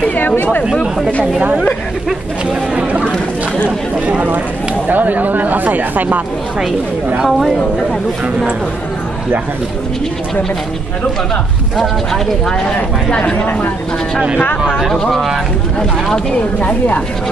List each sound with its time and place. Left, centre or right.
2.7 s a sound: right
4.8 s speech: right
7.2 s speech: centre
11.7 s speech: centre
13.4 s a woman's voice: left
15.0 s speech: centre